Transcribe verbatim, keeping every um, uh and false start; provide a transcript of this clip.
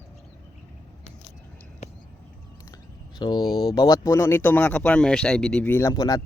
So bawat puno nito mga ka-farmers ay binibilang po natin.